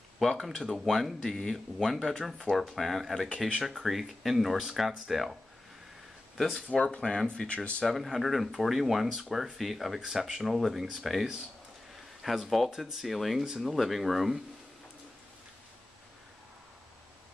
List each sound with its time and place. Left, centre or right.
0.2 s speech: centre
2.5 s speech: centre
6.3 s speech: centre
6.7 s speech: left
7.2 s speech: left
7.8 s speech: centre
12.4 s speech: centre
12.7 s speech: centre
13.1 s speech: centre